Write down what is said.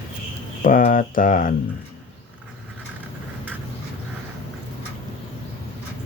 Patan.